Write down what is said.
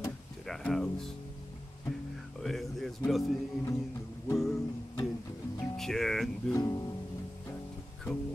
To the house. Well, there's nothing in the world that you can do. You got to come.